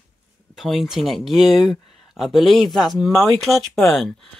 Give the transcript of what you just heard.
Pointing at you. I believe that's Murray Clutchburn.